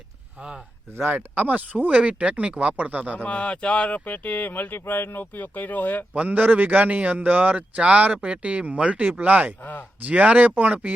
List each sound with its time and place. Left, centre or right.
0.9 s speech: right
3.2 s speech: left
6.1 s speech: right